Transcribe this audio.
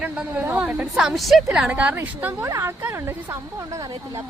ഉണ്ടോന്ന് നോക്കട്ടെ. ഒരു സംശയത്തിലാണ്, കാരണം ഇഷ്ടം പോലെ ആൾക്കാരുണ്ട്, പക്ഷെ സംഭവം ഉണ്ടോന്ന് അറിയത്തില്ല.